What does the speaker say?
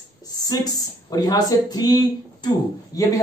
6 और यहां से 3 2, ये भी।